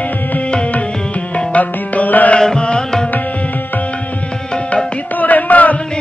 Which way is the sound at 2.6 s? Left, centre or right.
Left.